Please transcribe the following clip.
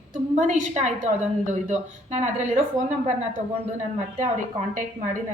ತುಂಬಾ ಇಷ್ಟ ಆಯಿತು ಅದೊಂದು ಇದು. ನಾನು ಅದರಲ್ಲಿರೋ ಫೋನ್ ನಂಬರ್ನ ತೊಗೊಂಡು ನಾನು ಮತ್ತೆ ಅವ್ರಿಗೆ ಕಾಂಟ್ಯಾಕ್ಟ್ ಮಾಡಿ.